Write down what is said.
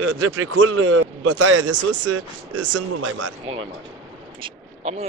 Drept recul, bătaia de sus sunt mult mai mari. Mult mai mari. Am